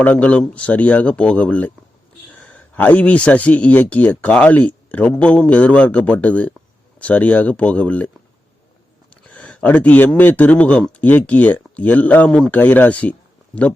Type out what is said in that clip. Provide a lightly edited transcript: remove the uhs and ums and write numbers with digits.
படங்களும் சரியாக போகவில்லை. IV Sasi இயக்கிய காளி ரொம்பவும் எதிர்பார்க்கப்பட்டது, சரியாக போகவில்லை. அடுத்து MA Thirumugam இயக்கிய எல்லாம் உன் கைராசி இந்த